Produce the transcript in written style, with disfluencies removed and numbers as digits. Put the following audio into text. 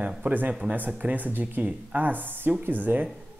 Por exemplo, nessa crença de que, se eu quiser,